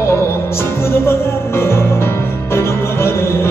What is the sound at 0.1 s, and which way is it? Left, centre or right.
Music, left.